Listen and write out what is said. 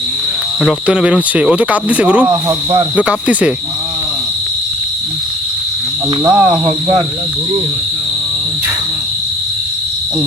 রক্ত না বের হচ্ছে। ও তো কাঁপতিছে গুরু, ও তো কাঁপতিছে। আল্লাহ আকবার।